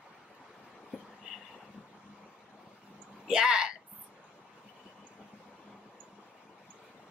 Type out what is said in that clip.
Yes.